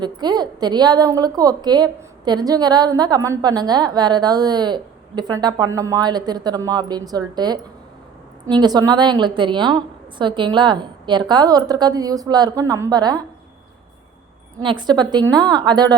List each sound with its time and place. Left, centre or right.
0.0 s a woman's voice: centre
14.6 s a woman's voice: centre